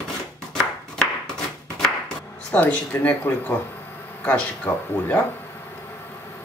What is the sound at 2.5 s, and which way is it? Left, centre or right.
Speech, left.